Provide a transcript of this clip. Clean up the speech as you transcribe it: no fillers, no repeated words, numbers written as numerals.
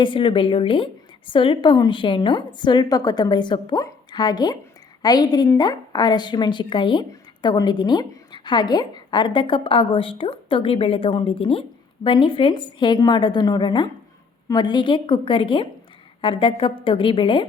ಹೆಸರು ಬೆಳ್ಳುಳ್ಳಿ, ಸ್ವಲ್ಪ ಹುಣಸೆಹಣ್ಣು, ಸ್ವಲ್ಪ ಕೊತ್ತಂಬರಿ ಸೊಪ್ಪು, ಹಾಗೆ 5ರಿಂದ 6 ಹಸಿಮೆಣ್ಸಿನ್ಕಾಯಿ ತೊಗೊಂಡಿದ್ದೀನಿ. ಹಾಗೆ ಅರ್ಧ ಕಪ್ ಆಗುವಷ್ಟು ತೊಗರಿಬೇಳೆ ತೊಗೊಂಡಿದ್ದೀನಿ. ಬನ್ನಿ ಫ್ರೆಂಡ್ಸ್, ಹೇಗೆ ಮಾಡೋದು ನೋಡೋಣ. ಮೊದಲಿಗೆ ಕುಕ್ಕರ್ಗೆ ಅರ್ಧ ಕಪ್ ತೊಗರಿಬೇಳೆ.